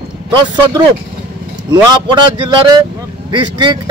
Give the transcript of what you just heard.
ତତ୍ସଦୃପ ନୂଆପଡ଼ା ଜିଲ୍ଲାରେ ଡିଷ୍ଟ୍ରିକ୍ଟ।